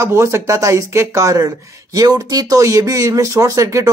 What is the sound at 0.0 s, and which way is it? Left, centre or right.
Speech, right.